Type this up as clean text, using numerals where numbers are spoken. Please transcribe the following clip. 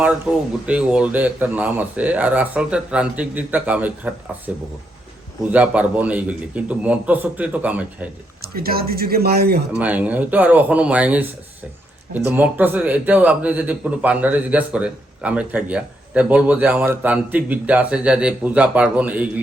তো গোটেই ওয়ার্ল্ডে একটা নাম আছে। আর আসলে তান্ত্রিক দিকটা কামাখ্যাত আছে বহুত, পূজা পার্বণ এইগুলি, কিন্তু মন্ত্রশক্তি তো কামাখ্যাই দিয়ে। এটা আদি যুগে মায়ংয়ে হতো। মায়ঙে হয়তো, আর এখনো মায়ঙে আছে। কিন্তু মন্ত্র এতিয়াও আপনি যদি কোনো পাণ্ডারে জিজ্ঞাসা করেন কামাখ্যা গিয়া, তাই বলবো যে আমার তান্ত্রিক বিদ্যা আছে, যে পূজা পার্বণ এইগুলি।